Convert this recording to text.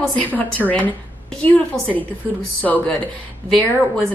I'll say about Turin, beautiful city. The food was so good. There was